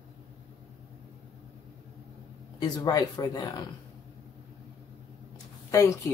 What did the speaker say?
is right for them. Thank you.